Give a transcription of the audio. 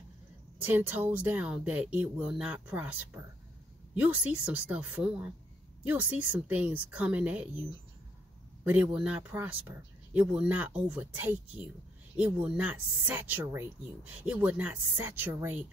10 toes down that it will not prosper. You'll see some stuff form. You'll see some things coming at you, but it will not prosper. It will not overtake you. It will not saturate you. It will not saturate.